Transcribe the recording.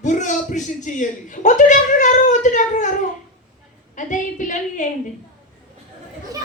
బుర్ర ఆపరేషన్ చేయాలి. వద్దు డాక్టర్ గారు, వద్దు డాక్టర్ గారు. అదే ఈ పిల్లలకి చేయండి.